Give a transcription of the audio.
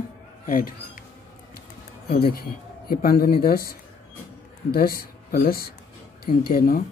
Add. अब देखिए ये 5 दूनी 10, 10 प्लस 3 3 9।